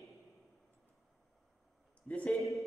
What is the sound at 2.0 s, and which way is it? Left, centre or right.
Speech, centre.